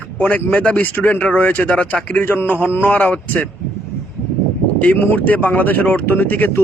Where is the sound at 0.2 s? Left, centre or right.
Left.